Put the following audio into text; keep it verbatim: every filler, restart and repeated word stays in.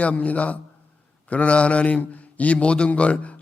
합니다. 그러나 하나님, 이 모든 걸